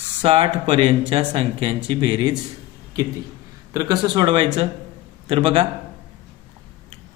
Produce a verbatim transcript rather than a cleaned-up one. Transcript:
साठ पर्यंतच्या संख्यांची बेरीज किती? तर कसं सोडवायचं? तर बघा.